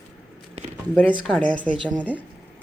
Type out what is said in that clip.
बरेच काड्या असतात याच्यामध्ये.